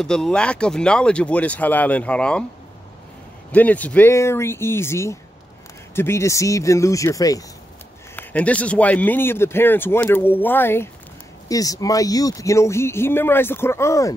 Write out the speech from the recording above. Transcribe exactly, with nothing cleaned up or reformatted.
The lack of knowledge of what is halal and haram, then it's very easy to be deceived and lose your faith. And this is why many of the parents wonder, well, why is my youth, you know, he, he memorized the Quran.